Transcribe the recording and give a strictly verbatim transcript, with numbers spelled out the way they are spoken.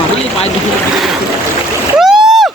পায়ের দিকে।